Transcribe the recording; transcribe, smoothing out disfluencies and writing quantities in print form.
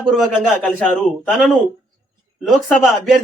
పూర్వకంగా కలిశారు. తనను లోక్సభ అభ్యర్థి.